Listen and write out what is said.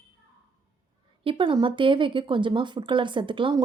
இப்போ நம்ம தேவைக்கு கொஞ்சமாக ஃபுட் கலர் சேர்த்துக்கலாம்.